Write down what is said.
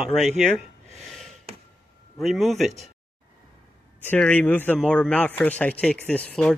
Right here, remove it. To remove the motor mount, first I take this floor